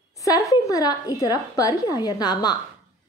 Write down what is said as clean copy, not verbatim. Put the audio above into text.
Survey ಮರ ಇದರ ಪರ್ಯಾಯ ನಾಮ.